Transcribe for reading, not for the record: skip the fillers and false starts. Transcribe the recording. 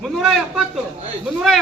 370, 300.